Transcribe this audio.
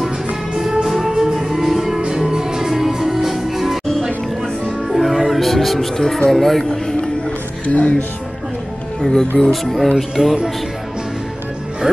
Yeah, I already see some stuff I like. These will go good with some orange dunks.